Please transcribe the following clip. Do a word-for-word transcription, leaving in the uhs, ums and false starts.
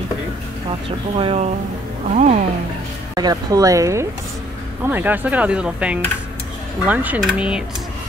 Lobster boil. Oh, I got a plate. Oh my gosh, look at all these little things. Luncheon meat.